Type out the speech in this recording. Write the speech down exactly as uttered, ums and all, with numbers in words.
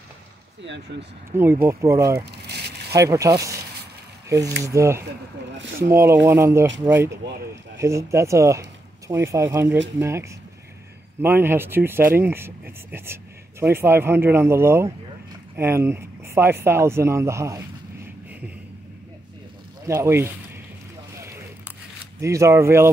The entrance. And we both brought our Hypertoughs. His is the smaller one on the right. His, that's a twenty-five hundred max. Mine has two settings. It's, it's twenty-five hundred on the low and five thousand on the high. That way, these are available.